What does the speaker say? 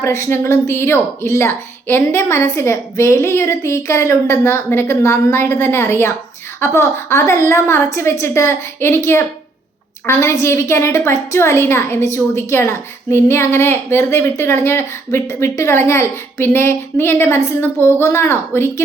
പ്രശ്നങ്ങളും തീരോ? ഇല്ല. എന്റെ മനസ്സിൽ വലിയൊരു തീക്കനലുണ്ടെന്ന് നിനക്ക് നന്നായിട്ട് തന്നെ അറിയാം. അപ്പോൾ അതെല്ലാം മറച്ചു വെച്ചിട്ട് എനിക്ക് അങ്ങനെ ജീവിക്കാനായിട്ട് പറ്റുമോ അലീന എന്ന് ചോദിക്കുകയാണ്. നിന്നെ അങ്ങനെ വെറുതെ വിട്ടുകളഞ്ഞാൽ പിന്നെ നീ എന്റെ മനസ്സിൽ നിന്ന് പോകുമെന്നാണോ? ഒരിക്കലും.